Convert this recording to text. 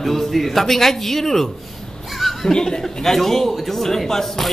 Those days. Tak pergi ngaji ke dulu? Ngaji Johor selepas.